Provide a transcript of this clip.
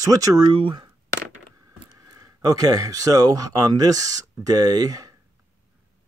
Switcheroo. Okay, so on this day,